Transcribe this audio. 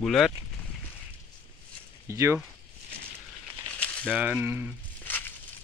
Bulat, hijau, dan.